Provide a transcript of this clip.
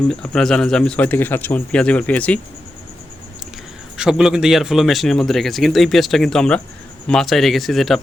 আপনারা জানেন যে আমি 600 থেকে 700 মণ পেঁয়াজ এবার পেয়েছি। সবগুলো কিন্তু এয়ারফ্লো মেশিনের মধ্যে রেখেছি, কিন্তু এই পেঁয়াজটা কিন্তু আমরা মাচায় রেখেছি, যেটা।